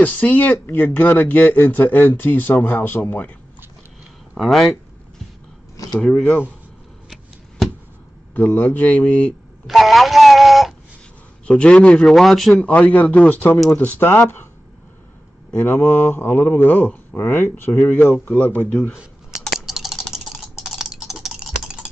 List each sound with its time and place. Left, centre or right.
0.0 s speech: left
4.4 s speech: centre
5.9 s speech: centre
7.1 s shuffling cards: centre
8.4 s speech: left
9.7 s a sound: centre
11.4 s speech: centre
12.5 s speech: centre
15.5 s speech: left
19.5 s typing: centre